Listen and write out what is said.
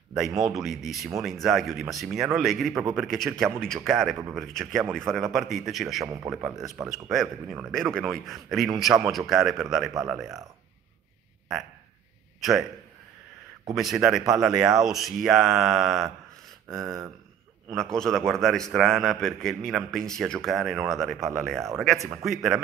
Dai moduli di Simone Inzaghi o di Massimiliano Allegri, proprio perché cerchiamo di giocare, proprio perché cerchiamo di fare la partita e ci lasciamo un po' le spalle scoperte. Quindi non è vero che noi rinunciamo a giocare per dare palla a Leao. Cioè, come se dare palla a Leao sia una cosa da guardare strana perché il Milan pensi a giocare e non a dare palla a Leao. Ragazzi, ma qui veramente